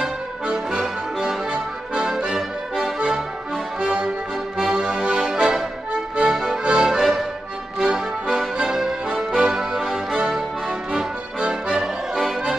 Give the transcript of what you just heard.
(no speech)